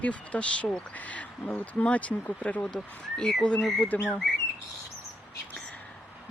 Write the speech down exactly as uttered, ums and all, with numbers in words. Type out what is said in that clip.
Пташок, ну, от матінку природу. І коли ми будемо